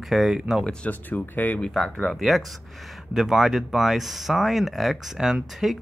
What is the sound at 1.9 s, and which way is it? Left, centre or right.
Speech, centre.